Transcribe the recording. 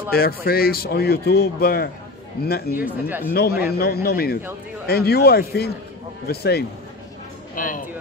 Her face on YouTube, no minute. And you, I think, the same. Oh.